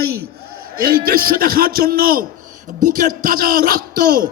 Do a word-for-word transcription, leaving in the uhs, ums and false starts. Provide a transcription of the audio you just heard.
এই দৃশ্য দেখার জন্য বুকের তাজা রক্ত।